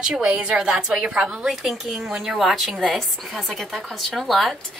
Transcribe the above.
It weighs, or that's what you're probably thinking when you're watching this, because I get that question a lot.